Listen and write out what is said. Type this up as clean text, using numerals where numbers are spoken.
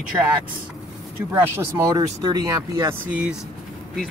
Tracks, two brushless motors, 30 amp ESCs. These